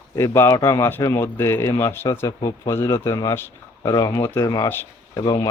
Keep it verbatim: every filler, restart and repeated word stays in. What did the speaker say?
এই বারোটা মাসের মধ্যে এই মাসটা হচ্ছে খুব ফজিলতের মাস, রহমতের মাস এবং।